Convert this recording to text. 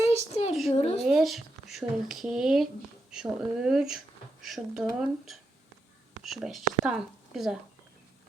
Değiştirebiliyoruz. Bir, şu iki, şu üç, şu dört, şu beş. Tamam, güzel.